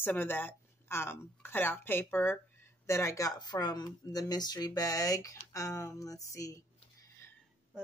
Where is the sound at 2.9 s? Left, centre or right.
Left.